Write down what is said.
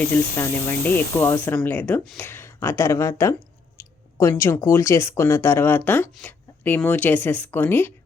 Whistles రానివ్వండి, ఎక్కువ అవసరం లేదు. ఆ తర్వాత కొంచెం కూల్ చేసుకున్న తర్వాత రిమూవ్ చేసేసుకొని.